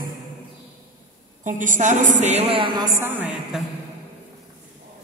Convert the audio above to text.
Conquistar o selo é a nossa meta.